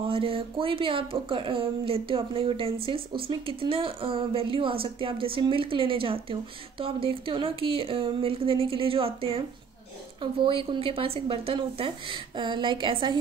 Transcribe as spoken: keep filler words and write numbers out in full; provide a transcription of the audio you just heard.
और कोई भी आप लेते हो अपना यूटेंसिल्स, उसमें कितना वैल्यू आ सकती है। आप जैसे मिल्क लेने जाते हो तो आप देखते हो ना कि मिल्क देने के लिए जो आते हैं वो एक उनके पास एक बर्तन होता है, लाइक ऐसा ही।